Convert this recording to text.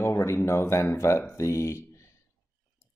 Already know then that the